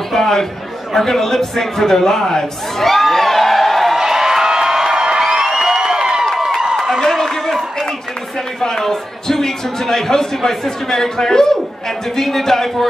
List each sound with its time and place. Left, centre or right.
0.1 s a man's voice: centre
2.9 s a sound: centre
3.9 s a sound: centre
5.2 s music: centre
5.8 s crowd: centre
8.5 s a man's voice: centre